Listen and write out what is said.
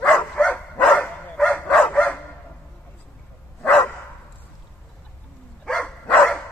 (no speech)